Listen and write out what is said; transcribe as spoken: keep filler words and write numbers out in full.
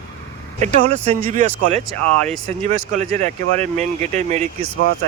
এটা হলো Saint Xavier's college, আর এই সেন্ট জেভিয়ার্স কলেজের একেবারে মেন গেটে মেরি ক্রিসমাস।